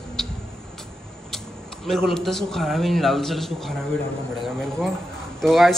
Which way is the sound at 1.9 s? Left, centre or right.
Centre.